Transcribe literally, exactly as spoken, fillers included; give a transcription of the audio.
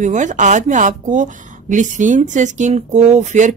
Viewers, आज मैं आपको ग्लिसरीन से स्किन को फेयर।